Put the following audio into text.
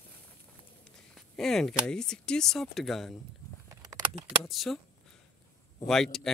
And guys, একটি soft গান দেখতে পাচ্ছ, হোয়াইট।